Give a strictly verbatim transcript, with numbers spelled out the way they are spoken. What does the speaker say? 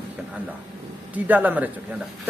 Anda. Tidaklah merecoki Anda.